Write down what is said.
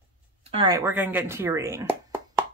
All right, we're going to get into your reading.